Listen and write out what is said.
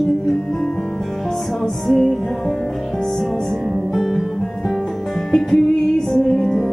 Sans élan, sans émoi, épuisé.